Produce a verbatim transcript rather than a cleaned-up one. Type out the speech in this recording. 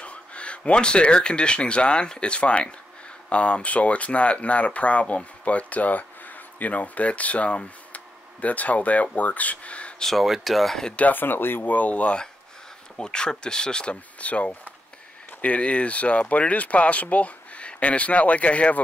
Once the air conditioning's on, it's fine. Um, so it's not, not a problem. But, uh, you know, that's, um, that's how that works. So it, uh, it definitely will, uh, will trip the system. So it is, uh, but it is possible, and it's not like I have a